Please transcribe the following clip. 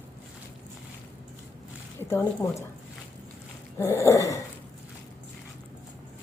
এটা অনেক মজা।